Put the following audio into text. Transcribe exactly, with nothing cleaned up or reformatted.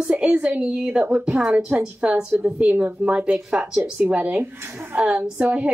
It is only you that would plan a twenty-first with the theme of My Big Fat Gypsy Wedding. Um, so I hope.